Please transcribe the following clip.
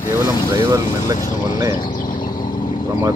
కేవలం డ్రైవర్ల నిర్లక్ష్యం వల్లనే ఈ ప్రమాదం.